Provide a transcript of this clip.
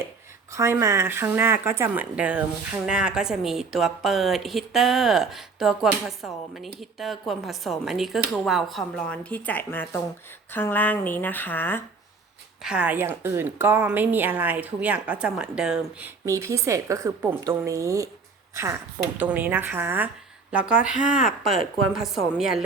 ค่อยมาข้างหน้าก็จะเหมือนเดิม ข้างหน้าก็จะมีตัวเปิดฮีตเตอร์ ตัวกวนผสม อันนี้ฮีตเตอร์กวนผสม อันนี้ก็คือวาล์วความร้อนที่จ่ายมาตรงข้างล่างนี้นะคะ ค่ะ อย่างอื่นก็ไม่มีอะไรทุกอย่างก็จะเหมือนเดิม มีพิเศษก็คือปุ่มตรงนี้ค่ะ ปุ่มตรงนี้นะคะ แล้วก็ถ้าเปิดกวนผสมอย่า